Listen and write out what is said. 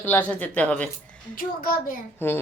ক্লাসে যেতে হবে। যোগাব্যায়াম।